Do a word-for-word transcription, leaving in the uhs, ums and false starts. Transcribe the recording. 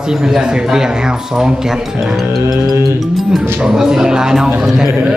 ที่มันจะซื้อเบียร์ให้เฮาสองแก๊ส เออ ขอบคุณหลายๆเนาะขอบใจ.